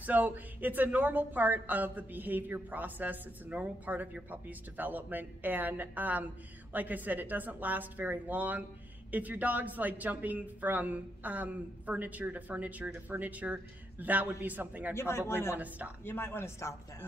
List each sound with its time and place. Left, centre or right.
0.0 s speech: right
15.0 s speech: left
15.5 s speech: right
16.0 s speech: left